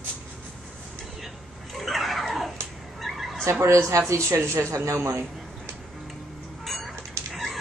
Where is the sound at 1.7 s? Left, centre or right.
Centre.